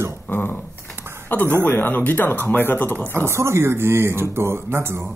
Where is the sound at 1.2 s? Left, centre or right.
Left.